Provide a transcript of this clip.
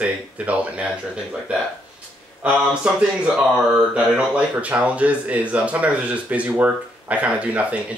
Development manager and things like that. Some things are that I don't like or challenges is sometimes there's just busy work. I kind of do nothing.